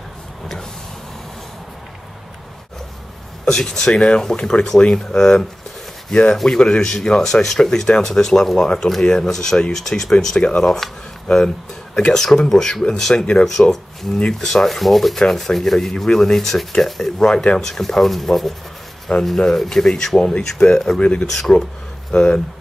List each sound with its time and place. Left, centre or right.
3.4 s speech: centre
10.3 s speech: left
12.1 s speech: centre
17.2 s speech: centre
21.0 s speech: left
21.3 s speech: centre